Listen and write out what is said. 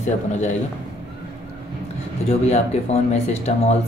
से ओपन हो जाएगी। तो जो भी आपके फ़ोन में सिस्टम ऑल।